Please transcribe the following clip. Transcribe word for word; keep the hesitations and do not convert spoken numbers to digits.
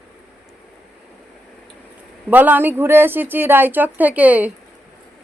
বলো, আমি ঘুরে এসেছি রায়চক থেকে।